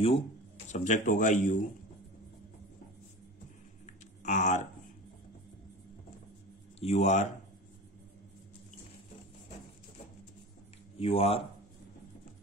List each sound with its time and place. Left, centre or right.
0.7 s speech: left
3.8 s a sound: left
6.8 s speech: left
11.0 s speech: left